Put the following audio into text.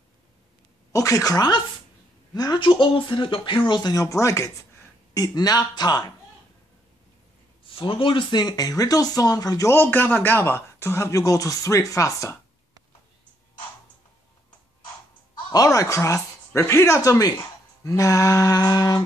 Okay, class, now that you all set up your pillows and your blankets, it's nap time. So we're going to sing a little song from your Gabba Gabba to help you go to sleep faster. Alright, class, repeat after me. Nap.